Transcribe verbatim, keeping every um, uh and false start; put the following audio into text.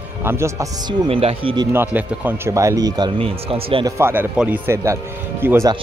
I'm just assuming that he did not left the country by legal means, considering the fact that the police said that he was actually.